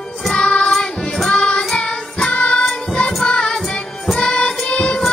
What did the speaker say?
Встань, Іване, встань, Степане, не дрімай.